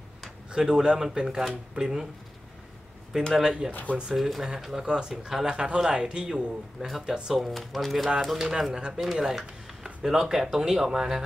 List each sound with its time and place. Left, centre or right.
0.5 s a man's voice: centre
3.1 s a man's voice: centre
3.7 s speech: left
4.1 s a man's voice: centre